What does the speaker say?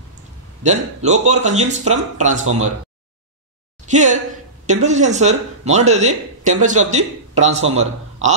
Then low power consumes from transformer. Here temperature sensor monitor the temperature of the transformer.